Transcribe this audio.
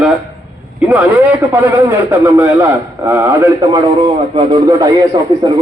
ಇನ್ನು ಅನೇಕ ಪದಗಳನ್ನು ಹೇಳ್ತಾರೆ ನಮ್ಮ ಎಲ್ಲ ಆಡಳಿತ ಮಾಡೋರು ಅಥವಾ ದೊಡ್ಡ ದೊಡ್ಡ IAS ಆಫೀಸರ್ಗಳು.